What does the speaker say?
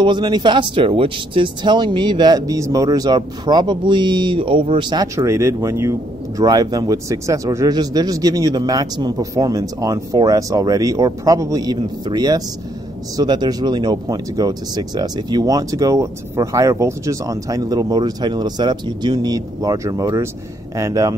Wasn't any faster, which is telling me that these motors are probably oversaturated when you drive them with 6S, or they're just giving you the maximum performance on 4S already, or probably even 3S, so that there's really no point to go to 6S. If you want to go for higher voltages on tiny little motors, tiny little setups, you do need larger motors. And